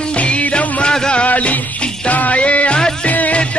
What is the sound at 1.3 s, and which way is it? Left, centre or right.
Music, left.